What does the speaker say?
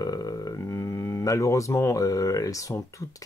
Malheureusement, elles sont toutes